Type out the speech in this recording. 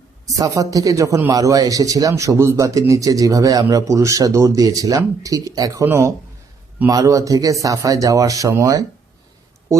Suffer থেকে যখন মারওয়ায় এসেছিলাম, সবুজ বাতির নিচে যেভাবে আমরা পুরুষরা দৌড় দিয়েছিলাম, ঠিক এখনও মারওয়া থেকে সাফায় যাওয়ার সময়।